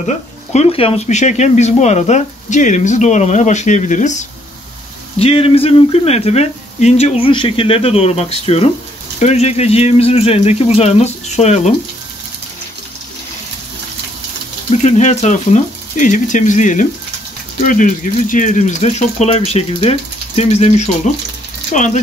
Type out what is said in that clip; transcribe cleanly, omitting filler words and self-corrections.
Kuyruk yağımız pişerken biz bu arada ciğerimizi doğramaya başlayabiliriz. Ciğerimizi mümkün mertebe ince uzun şekillerde doğramak istiyorum. Öncelikle ciğerimizin üzerindeki bu zarını soyalım. Bütün her tarafını iyice bir temizleyelim. Gördüğünüz gibi ciğerimizi de çok kolay bir şekilde temizlemiş olduk. Şu anda